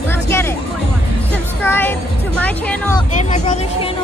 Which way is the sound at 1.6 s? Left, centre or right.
Centre.